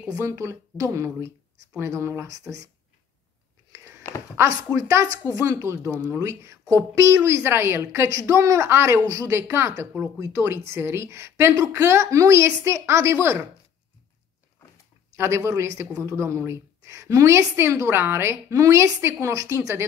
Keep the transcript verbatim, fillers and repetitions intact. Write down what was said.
Cuvântul Domnului, spune Domnul astăzi. Ascultați cuvântul Domnului, copiii lui Israel, căci Domnul are o judecată cu locuitorii țării, pentru că nu este adevăr. Adevărul este cuvântul Domnului. Nu este îndurare, nu este cunoștință de